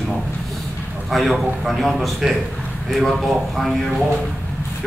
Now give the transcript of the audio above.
の海洋国家日本として平和と繁栄を。